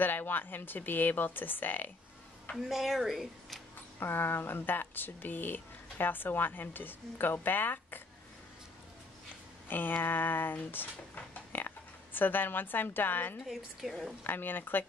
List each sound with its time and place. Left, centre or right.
0.0 s speech: left
2.5 s speech: centre
4.0 s speech: left
9.7 s speech: left
13.5 s speech: centre
14.2 s speech: left